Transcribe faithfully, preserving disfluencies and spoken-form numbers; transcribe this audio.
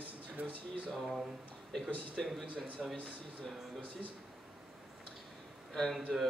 Losses or ecosystem goods and services uh, losses. And uh,